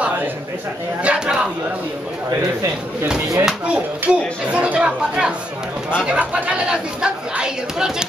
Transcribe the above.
Ya trabajo. Que dicen que el Miguel. Tú, eso no te vas para atrás. Si te vas para atrás le das distancia. Ahí, el crochet.